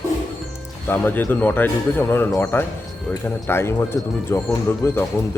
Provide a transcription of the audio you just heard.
তো আমরা যেহেতু 9টায় ঢুকেছি, আমরা 9টায়, তো এখানে টাইম হচ্ছে তুমি যখন ঢুকবে তখন।